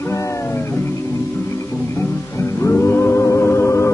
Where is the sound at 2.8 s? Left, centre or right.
Left.